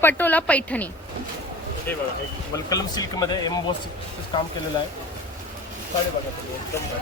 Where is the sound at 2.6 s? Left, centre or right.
Centre.